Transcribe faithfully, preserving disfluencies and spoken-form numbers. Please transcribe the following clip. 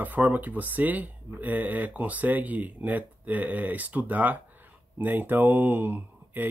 Forma que você é, é, consegue, né, é, é, estudar, né? Então é